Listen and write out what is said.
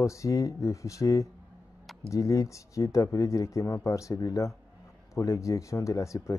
Aussi le fichier delete qui est appelé directement par celui-là pour l'exécution de la suppression.